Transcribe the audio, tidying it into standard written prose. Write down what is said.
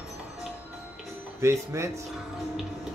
Basement.